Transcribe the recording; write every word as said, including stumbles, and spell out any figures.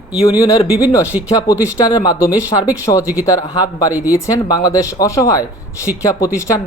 ইউনিয়নের বিভিন্ন শিক্ষা প্রতিষ্ঠানের মাধ্যমে সার্বিক সহযোগিতার হাত বাড়িয়ে দিয়েছেন বাংলাদেশ অসহায় শিক্ষা প্রতিষ্ঠান।